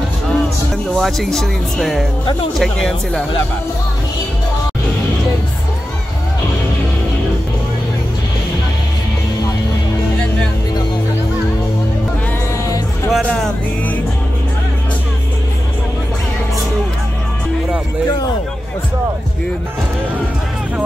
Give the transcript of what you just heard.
And watching Shaleens, man. Check nyo yan sila. Wala pa. What up, E? What up, Lake? Yo, what's up? Dude.